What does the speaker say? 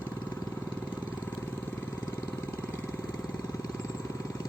(no speech)